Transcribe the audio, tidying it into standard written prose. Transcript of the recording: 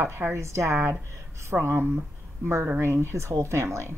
Harry's dad from murdering his whole family.